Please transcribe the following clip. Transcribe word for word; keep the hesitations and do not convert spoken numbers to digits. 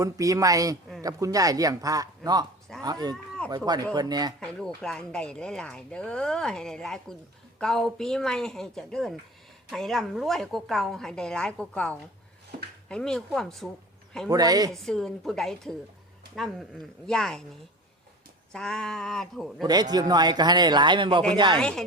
ญปีใหม่กับคุณยายเลี้ยงพระเนาะเอาเองไว้พรให้เพิ่นแหน่ ให้ลูกหลานได้หลายๆเด้อให้ได้หลายกูเก่าปีใหม่ให้เจริญให้ร่ำรวยกว่าเก่าให้ได้หลายกว่าเก่า ให้มีความสุข ให้ม่วนให้ซื่นผู้ใดถือนำยายนี่ สาธุเด้อ ผู้ใดถือหน่อยก็ให้ได้หลายแม่นบ่คุณยาย ให้